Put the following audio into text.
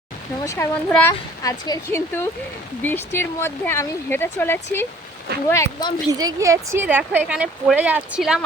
নমস্কার বন্ধুরা, আজকের কিন্তু বৃষ্টির মধ্যে আমি হেঁটে চলেছি, পুরো একদম ভিজে গিয়েছি। দেখো এখানে পড়ে যাচ্ছিলাম।